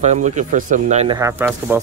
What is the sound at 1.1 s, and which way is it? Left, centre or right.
Speech, centre.